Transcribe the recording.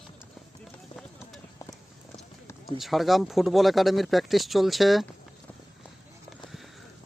Jhargram football একাডেমির practice চলছে।